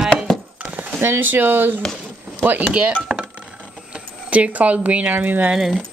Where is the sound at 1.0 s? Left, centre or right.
Right.